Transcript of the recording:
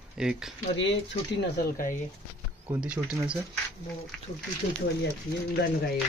एक. और ये छोटी नस्ल का है ये. कोणती छोटी नसल? वो छोटी चोच वाली आती है, उड़ान का है।